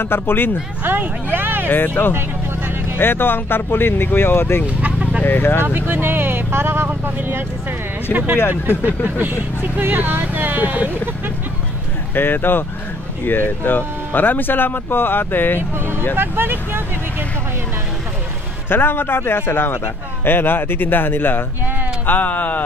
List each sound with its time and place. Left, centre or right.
0.0 s a man's voice: left
0.8 s speech: right
1.7 s a man's voice: left
4.8 s a sound: right
5.2 s a man's voice: left
5.6 s speech: right
12.1 s a man's voice: left
16.2 s speech: right
18.7 s a man's voice: left
22.0 s speech: left